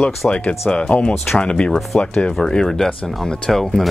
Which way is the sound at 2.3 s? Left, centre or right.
Centre.